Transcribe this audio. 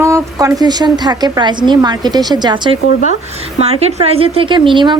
Confusion থাকে price নিয়ে, মার্কেটে এসে যাচাই করবা। মার্কেট প্রাইসের থেকে মিনিমাম।